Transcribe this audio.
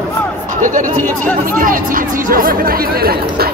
Is that a TNT? Let me get you a TNT shirt. Where can I get that at?